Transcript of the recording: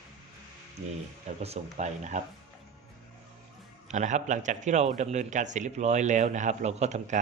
นี่เราก็ส่งไปนะครับ นะครับ หลังจากที่เราดำเนินการเสร็จเรียบร้อยแล้วนะครับ เราก็ทำการ